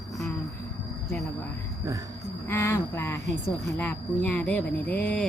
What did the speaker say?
แล้วล่ะบ่ บักหลาให้โชคให้ลาภปู่ย่าเด้อบัดนี้เด้